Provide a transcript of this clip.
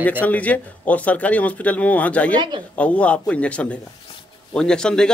Injection लीजिए और सरकारी हॉस्पिटल में वहाँ जाइए और वो आपको इंजेक्शन देगा, वो इंजेक्शन देगा।